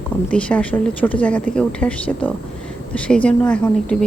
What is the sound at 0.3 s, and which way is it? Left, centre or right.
A woman's voice, centre.